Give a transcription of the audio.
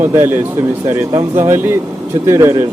Моделі 7 серії, там взагалі 4 режими.